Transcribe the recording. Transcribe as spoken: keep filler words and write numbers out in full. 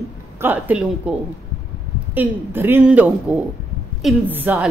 कातिलों को, इन दरिंदों को, इन।